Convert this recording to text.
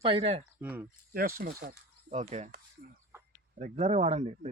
పైరే వేస్తున్నాం sir. Okay, రెగ్యులర్గా వాడండి.